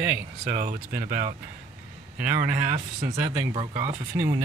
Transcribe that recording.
Okay, so it's been about an hour and a half since that thing broke off. If anyone